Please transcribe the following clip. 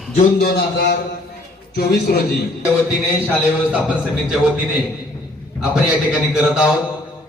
जून 2024 रोजी वतीने, शालेय व्यवस्थापन समितीच्या वतीने आपण या ठिकाणी करत आहोत.